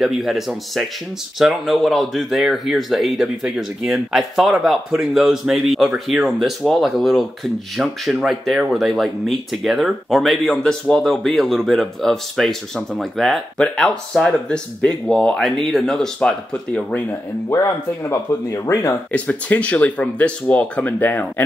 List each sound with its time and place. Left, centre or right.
0.0 s speech: centre
18.3 s speech: left
19.1 s speech: centre